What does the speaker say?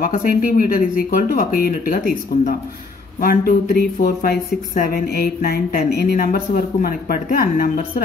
1 centimetre is equal to 1 యూనిట్గా తీసుకుందాం. 1 2 3 4 5 6 7 8 9 10 ఎన్ని నెంబర్స్ వరకు మనకి పడితే అన్ని నెంబర్స్.